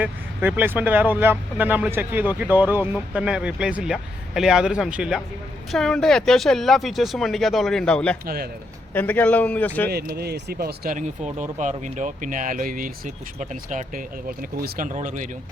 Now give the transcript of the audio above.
Replacement വേറെ ഒന്നും തന്നെ നമ്മൾ ചെക്ക് ചെയ്ത് നോക്കി, ഡോറ് ഒന്നും തന്നെ റീപ്ലേസ് ഇല്ല, അതിൽ യാതൊരു സംശയമില്ല. പക്ഷേ അതുകൊണ്ട് അത്യാവശ്യം എല്ലാ ഫീച്ചേഴ്സും വണ്ടിക്കകത്ത് ഓൾറെഡി ഉണ്ടാവും അല്ലേ? അതെ. എന്തൊക്കെയുള്ളതെന്ന് ജസ്റ്റ്. ഇതിൽ വരുന്നത് AC, power steering, four door power window, പിന്നെ alloy wheels, push button start, അതുപോലെ തന്നെ ക്രൂയിസ് കൺട്രോളർ വരും.